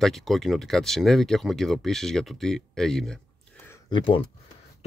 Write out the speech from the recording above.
Κόκκινο ότι κάτι συνέβη και έχουμε και ειδοποιήσεις για το τι έγινε. Λοιπόν,